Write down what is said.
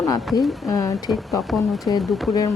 ঠিক তখন হচ্ছে দুপুরের।